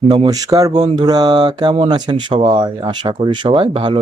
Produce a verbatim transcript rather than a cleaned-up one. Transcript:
নমস্কার বন্ধুরা, কেমন আছেন সবাই? আশা করি সবাই ভালো।